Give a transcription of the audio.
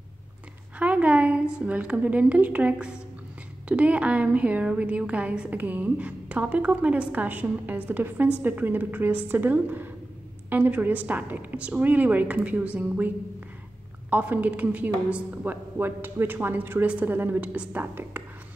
Hi guys, welcome to Dental Tricks. Today I am here with you guys again. Topic of my discussion is the difference between the bactericidal and the bacteriostatic. It's really very confusing. We often get confused which one is bactericidal and which is static.